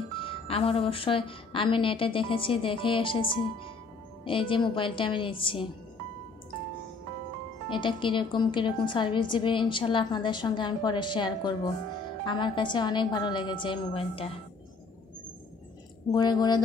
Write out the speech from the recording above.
আমার অবশ্যই আমি নেটে দেখেছি, দেখে এসেছি। এই যে মোবাইলটা আমি নিচ্ছি, এটা কীরকম কীরকম সার্ভিস দেবে ইনশাল্লাহ আপনাদের সঙ্গে আমি পরে শেয়ার করব। আমার কাছে অনেক ভালো লেগেছে এই মোবাইলটা। ঘুরে ঘুরে।